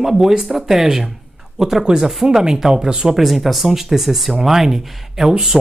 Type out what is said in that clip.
Uma boa estratégia. Outra coisa fundamental para a sua apresentação de TCC online é o som.